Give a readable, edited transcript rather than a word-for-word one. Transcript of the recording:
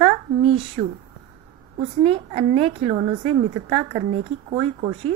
था? मीशू। उसने अन्य खिलौनों से मित्रता करने की कोई कोशिश।